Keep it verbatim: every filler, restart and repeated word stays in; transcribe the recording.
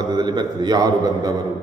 ಪದದಲ್ಲಿ ಬರ್ತದೆ, ಯಾರು ಬಂದವರು.